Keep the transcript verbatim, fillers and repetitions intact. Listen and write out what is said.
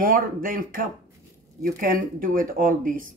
More than cup, you can do it all these.